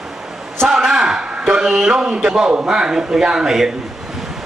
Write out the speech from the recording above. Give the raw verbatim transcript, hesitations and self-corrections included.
เศร้าหน้าจนลงจนเบ้ามายกตัวอย่างให้เห็น